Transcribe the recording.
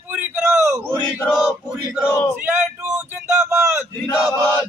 पूरी करो, पूरी करो, पूरी करो। CITU जिंदाबाद, जिंदाबाद।